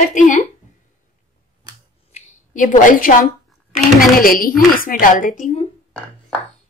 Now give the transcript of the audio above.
करते हैं। ये बॉइल्ड चांपें मैंने ले ली हैं, इसमें डाल देती हूँ।